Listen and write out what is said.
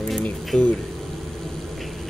We're gonna need food.